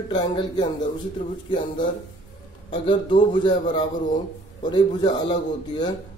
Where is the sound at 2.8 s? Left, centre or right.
Centre.